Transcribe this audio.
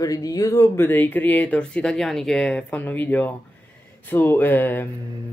Di YouTube, dei creators italiani che fanno video su